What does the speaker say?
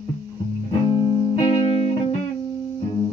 (no speech)